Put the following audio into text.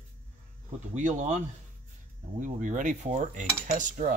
Put the wheel on, and we will be ready for a test drive.